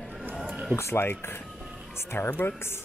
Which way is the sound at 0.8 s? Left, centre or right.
Left.